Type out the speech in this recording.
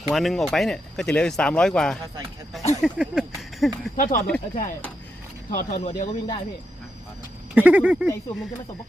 หัวหนึ่งออกไปเนี่ยก็จะเหลืออยู่300กว่า ถ้าใส่แค่ต้องใส่สองลูก ถ้าถอดหัวใช่ ถอดหัวเดียวก็วิ่งได้พี่ แต่อีกสูบหนึ่งจะไม่สมประ